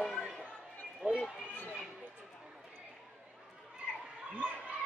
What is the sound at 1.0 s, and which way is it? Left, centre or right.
Speech, centre.